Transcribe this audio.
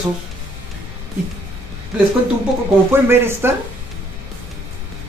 Y les cuento un poco, como pueden ver esta.